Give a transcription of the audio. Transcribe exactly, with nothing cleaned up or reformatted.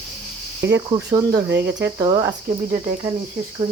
এই যে খুব সুন্দর হয়ে গেছে। তো আজকে ভিডিওটা এখানেই শেষ করি।